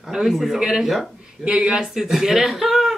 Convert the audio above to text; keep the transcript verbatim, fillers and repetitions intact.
Are we still together? Yeah. Yeah, you are still together.